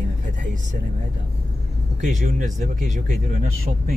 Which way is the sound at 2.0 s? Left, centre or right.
Right.